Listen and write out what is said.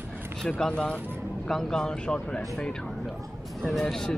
是刚刚烧出来，非常热。现在视。